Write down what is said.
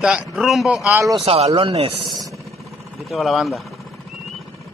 Rumbo a los Abalones. Aquí tengo la banda.